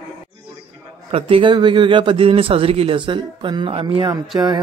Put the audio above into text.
प्रत्येका वेगवेगळ्या पद्धतीने साजरी केली असेल, पण आम्ही आमच्या ह्या.